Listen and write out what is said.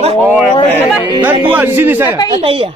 Oh, FPI. Ketua di sini saya. FPI ya?